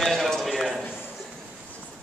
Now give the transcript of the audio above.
Till the end.